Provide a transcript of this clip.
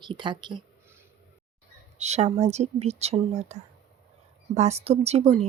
থাকে। সামাজিক বিচ্ছিন্নতা। বাস্তব জীবনে।